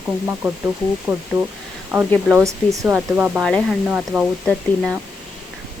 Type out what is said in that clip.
ಕುಂಕುಮ ಕೊಟ್ಟು, ಹೂ ಕೊಟ್ಟು, ಅವ್ರಿಗೆ ಬ್ಲೌಸ್ ಪೀಸು ಅಥವಾ ಬಾಳೆಹಣ್ಣು ಅಥವಾ ಉತ್ತತ್ತಿನ.